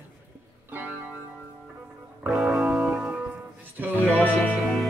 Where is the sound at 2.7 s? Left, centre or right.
Right.